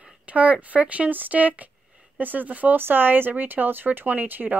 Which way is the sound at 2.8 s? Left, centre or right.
Right.